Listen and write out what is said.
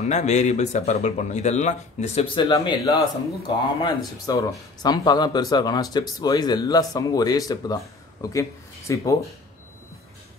Variable separable பண்ணணும். இதெல்லாம் இந்த ஸ்டெப்ஸ் எல்லாமே எல்லா சம்முக்கும் காமனாக இந்த ஸ்டெப்ஸ் தான் வரும். சம் பார்க்கலாம் பெருசாக இருக்கும், ஆனால் ஸ்டெப்ஸ் வைஸ் எல்லா சம்முக்கும் ஒரே ஸ்டெப்பு தான். ஓகே, ஸோ இப்போது